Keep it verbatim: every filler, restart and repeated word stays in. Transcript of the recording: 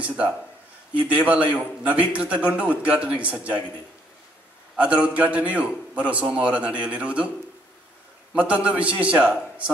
ಈ ದೇವಾಲಯವು ನವೀಕೃತಗೊಂಡು ಉದ್ಘಾಟನೆಗೆ ಸಜ್ಜಾಗಿದೆ. ಅದರ ಉದ್ಘಾಟನೆಯು ಬರುವ ಸೋಮವಾರ ನಡೆಯಲಿರುವುದು. ಮತ್ತೊಂದು ವಿಶೇಷ.